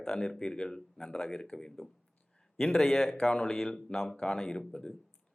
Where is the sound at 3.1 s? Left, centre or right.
Centre.